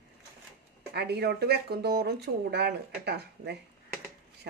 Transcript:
അടിയിലോട്ട് വെക്കും തോറും ചൂടാണ് കേട്ടോ. അതെ.